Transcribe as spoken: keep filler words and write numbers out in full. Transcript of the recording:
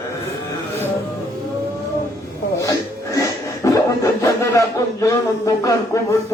আমাদের যাদের আপন জন অন্ধকার কবর।